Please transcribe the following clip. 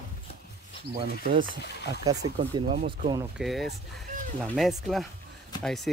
Bueno, entonces acá sí continuamos con lo que es la mezcla. Ahí sí.